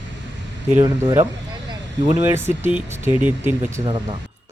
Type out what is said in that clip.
Thiruvananthapuram university സ്റ്റേഡിയത്തിൽ വെച്ച് നടന്ന.